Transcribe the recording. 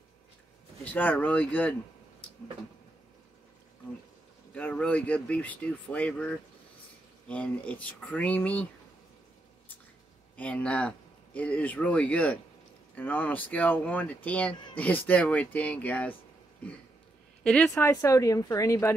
It's got a really good beef stew flavor, and it's creamy, and it is really good. And on a scale of 1 to 10, it's definitely 10, guys. It is high sodium for anybody.